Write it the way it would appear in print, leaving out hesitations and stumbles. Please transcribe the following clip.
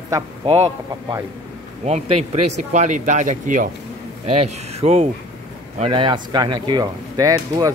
Itapoca, papai. O homem tem preço e qualidade aqui, ó. É show. Olha aí as carnes aqui, ó. Até 2